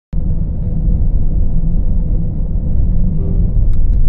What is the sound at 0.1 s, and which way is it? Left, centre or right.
Vehicle, centre.